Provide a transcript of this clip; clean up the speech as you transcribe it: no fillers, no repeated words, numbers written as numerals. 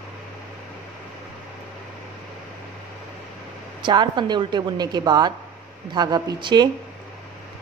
4 फंदे उल्टे बुनने के बाद धागा पीछे।